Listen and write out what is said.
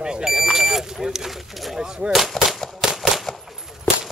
I swear.